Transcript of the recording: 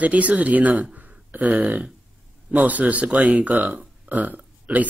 这第40题呢，貌似是关于一个类。